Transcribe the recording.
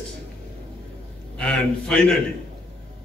And finally,